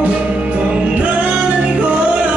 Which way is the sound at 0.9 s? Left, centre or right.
Right.